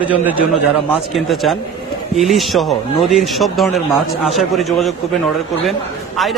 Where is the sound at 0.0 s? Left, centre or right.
Centre.